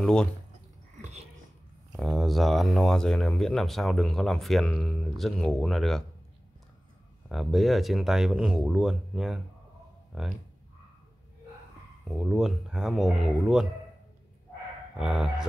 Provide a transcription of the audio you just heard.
Luôn. Giờ ăn no rồi là miễn làm sao đừng có làm phiền giấc ngủ là được. Bế ở trên tay vẫn ngủ luôn nhá. Đấy. Ngủ luôn, há mồm ngủ luôn.